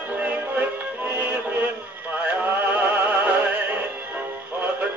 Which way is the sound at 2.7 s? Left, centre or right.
Centre.